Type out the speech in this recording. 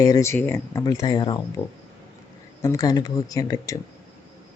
Share ചെയ്യാൻ നമ്മൾ തയ്യാറാവുമ്പോൾ നമുക്ക് അനുഭവിക്കാൻ പറ്റും.